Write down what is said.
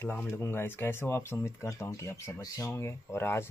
अस्सलाम वालेकुम गाइस, कैसे हो आप? उम्मीद करता हूँ कि आप सब अच्छे होंगे। और आज।